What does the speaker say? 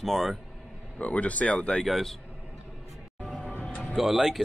Tomorrow, but we'll just see how the day goes. Got a lake.